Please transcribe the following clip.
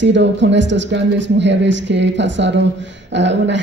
Con estas grandes mujeres que he pasado una.